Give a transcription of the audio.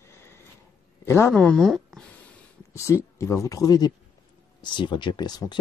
Et là, normalement, ici, il va vous trouver des... Si votre GPS fonctionne.